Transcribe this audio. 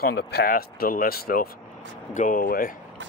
On the path, the less they'll go away.